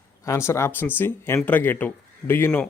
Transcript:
Answer option C, interrogative. Do you know?